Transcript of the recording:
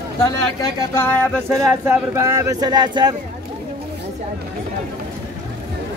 ተለቀቀ። በ20 በ30 ብር፣ በ20 በ30 ብር።